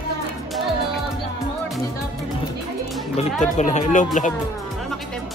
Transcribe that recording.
Hello, good morning, good afternoon, good evening. Baliktad pala. Hello, vlog.